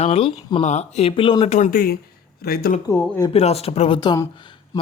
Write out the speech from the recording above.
Channel. మన ఏపీలో ఉన్నటువంటి రైతులకు ఏపీ రాష్ట్ర ప్రభుత్వం.